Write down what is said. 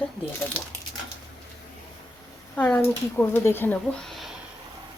দিয়ে দেবো। আর আমি কি করব দেখে নেব।